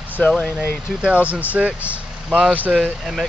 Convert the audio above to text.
Selling a 2006 Mazda MX.